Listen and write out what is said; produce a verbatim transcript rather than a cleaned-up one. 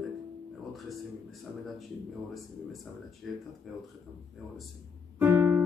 მეოთხე სიმი მესამე ლადში, მეორე სიმი მესამე ლადში ერთად, მეოთხე და მეორე სიმი.